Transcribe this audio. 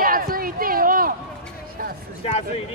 下次一定哦，下次一定。